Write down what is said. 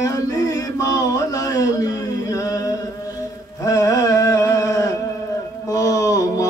अली मौला अली है ओ।